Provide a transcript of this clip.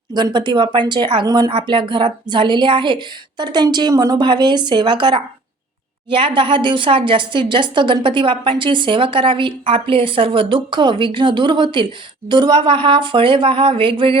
गणपती बाप्पांचे आगमन आपल्या घरात झालेले आहे, तर त्यांची मनोभावे सेवा करा. या 10 दिवसात जास्तीत जास्त गणपती बाप्पांची सेवा करावी. आपले सर्व दुःख विघ्न दूर होतील. दुर्वा वाहा, फळे वाहा, वेगवेगळे.